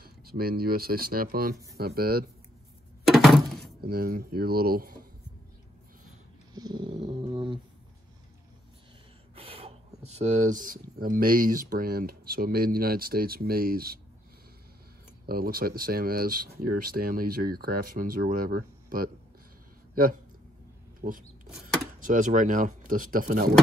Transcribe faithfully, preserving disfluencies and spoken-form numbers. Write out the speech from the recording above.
It's made in the U S A Snap-on, not bad. And then your little, um, it says a Maze brand. So made in the United States, Maze. Uh, looks like the same as your Stanley's or your Craftsman's or whatever. But yeah. Well, so as of right now, that's definitely not working.